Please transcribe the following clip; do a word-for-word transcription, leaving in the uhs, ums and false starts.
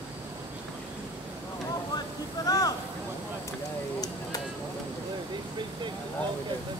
Keep it up!